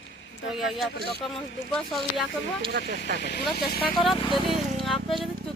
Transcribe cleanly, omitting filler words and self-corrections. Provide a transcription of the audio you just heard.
তো ইয়া দরখাস্ত দেবো, সব ইয়া করবো। তোমরা চেষ্টা করো। তোমরা চেষ্টা করো, যদি আপনি যদি।